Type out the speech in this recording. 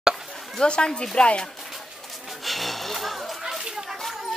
ஜோஷான் ஜிப்ராயா.